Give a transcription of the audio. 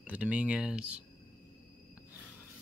The Dominguez.